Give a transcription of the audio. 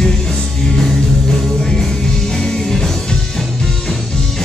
Steer away.